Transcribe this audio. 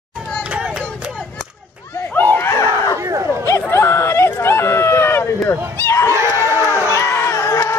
It's good! It's good! Get out of here. Yeah!